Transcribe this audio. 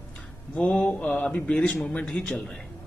वो अभी bearish movement ही चल रहा है।